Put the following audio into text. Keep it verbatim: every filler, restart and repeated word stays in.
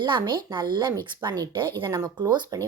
எல்லாமே நல்லா மிக்ஸ் பண்ணிவிட்டு இதை நம்ம க்ளோஸ் பண்ணி.